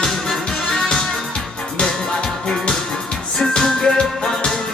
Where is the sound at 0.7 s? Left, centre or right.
Centre.